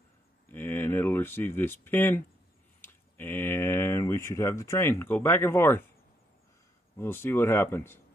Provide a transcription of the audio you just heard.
And it'll receive this pin, and we should have the train go back and forth. We'll see what happens.